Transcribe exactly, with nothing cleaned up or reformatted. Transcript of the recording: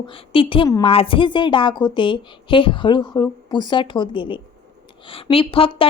तिथे माझे जे डाग होते हे हळूहळू पुसट होत गेले. मी फक्त.